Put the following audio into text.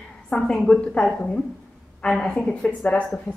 Something good to tell to him, and I think it fits the rest of his.